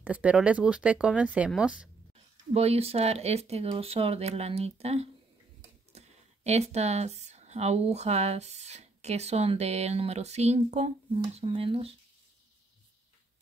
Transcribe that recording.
Espero les guste, comencemos. Voy a usar este grosor de lanita, estas agujas que son del número 5 más o menos.